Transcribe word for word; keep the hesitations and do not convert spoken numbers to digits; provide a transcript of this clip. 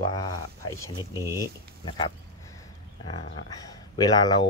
ว่าไผ่ชนิดนี้นะครับ เวลาเรา